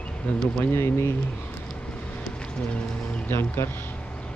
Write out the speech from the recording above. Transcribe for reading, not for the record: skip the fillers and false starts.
Dan rupanya ini jangkar.